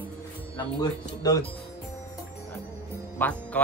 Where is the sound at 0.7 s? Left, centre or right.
Centre.